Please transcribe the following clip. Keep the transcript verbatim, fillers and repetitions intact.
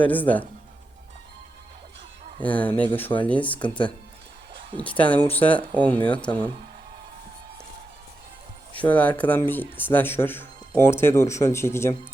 Da. Ee, Mega Şövalye sıkıntı. İki tane vursa olmuyor. Tamam. Şöyle arkadan bir slasher. Ortaya doğru şöyle çekeceğim.